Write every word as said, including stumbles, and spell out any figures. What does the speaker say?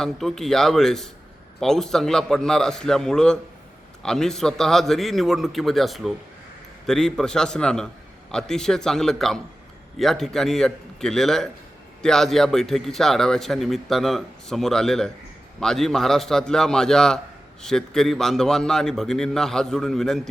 सांगतो की यावेळेस पाऊस चांगला पडणार असल्यामुळं आम्ही स्वतः जरी निवडणुकीमध्ये असलो तरी प्रशासनानं अतिशय चांगलं काम या ठिकाणी या केलेलं आहे. ते आज या बैठकीच्या आढाव्याच्या निमित्तानं समोर आलेलं आहे. माझी महाराष्ट्रातल्या माझ्या शेतकरी बांधवांना आणि भगिनींना हात जोडून विनंती.